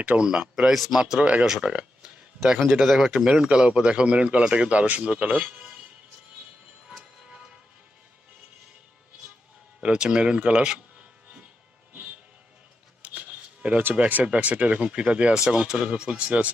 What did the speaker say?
একটা ওড়না, প্রাইস মাত্র 1100 টাকা। তো এখন যেটা দেখো একটা মেরুন কালার উপর দেখো, মেরুন কালারটা কিন্তু আরো সুন্দর কালার। এটা হচ্ছে মেরুন কালার। এটা হচ্ছে back side, back সাইডে এরকম ফিতা দিয়ে আছে এবং ছোটো ছোটো ফুল আছে।